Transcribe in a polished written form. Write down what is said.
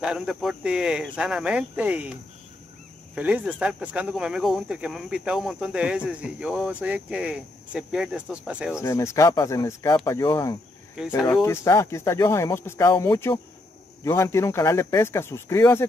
Un deporte sanamente y feliz de estar pescando con mi amigo Hunter, que me ha invitado un montón de veces y yo soy el que se pierde estos paseos. Se me escapa, Johan. Pero aquí está Johan, hemos pescado mucho. Johan tiene un canal de pesca, suscríbase.